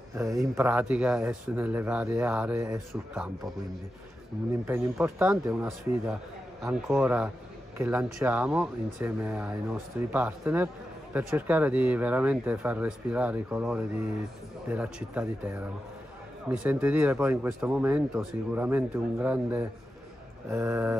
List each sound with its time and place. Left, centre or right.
0.2 s speech: centre
4.6 s speech: centre
20.4 s mantra: centre